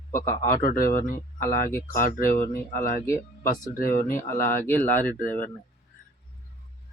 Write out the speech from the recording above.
ఒక ఆటో డ్రైవర్ని, అలాగే కార్ డ్రైవర్ని, అలాగే బస్సు డ్రైవర్ని, అలాగే లారీ డ్రైవర్ని.